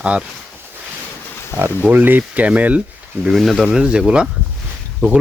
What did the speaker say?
আর gold leaf, Camel, বিভিন্ন ধরনের যেগুলা, ওগুলো।